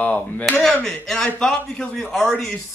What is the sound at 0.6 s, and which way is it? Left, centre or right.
Speech, centre.